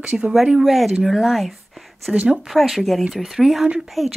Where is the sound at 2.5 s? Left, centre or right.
Centre.